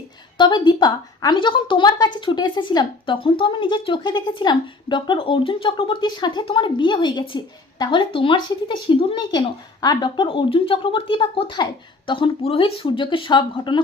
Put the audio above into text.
তবে দীপা, আমি যখন তোমার কাছে ছুটে এসেছিলাম তখন তো আমি নিজের চোখে দেখেছিলাম ডক্টর অর্জুন চক্রবর্তীর সাথে তোমার বিয়ে হয়ে গেছে, তাহলে তোমার স্মৃতিতে সিঁদুর নেই কেন? আর ডক্টর অর্জুন চক্রবর্তী বা কোথায়? তখন পুরোহিত সূর্যকে সব ঘটনা।